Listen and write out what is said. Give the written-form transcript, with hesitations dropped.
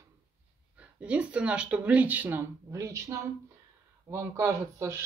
Единственное, что в личном вам кажется,